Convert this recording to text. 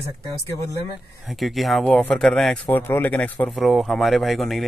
सकते हैं उसके बदले में, क्योंकि हाँ वो ऑफर कर रहे हैं X4 Pro, लेकिन X4 Pro हमारे भाई को नहीं।